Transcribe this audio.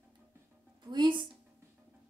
Please?